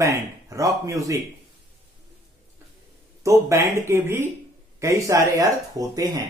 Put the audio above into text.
Band, rock music. तो band के भी कई सारे अर्थ होते हैं।